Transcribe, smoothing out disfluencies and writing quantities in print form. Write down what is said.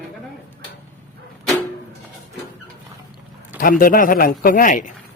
ทำเดินหน้าถอยหลังก็ง่าย